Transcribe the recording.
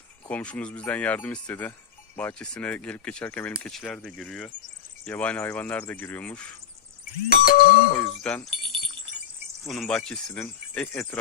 Komşumuz bizden yardım istedi. Bahçesine gelip geçerken benim keçiler de giriyor. Yabani hayvanlar da giriyormuş. O yüzden bunun bahçesinin etrafı.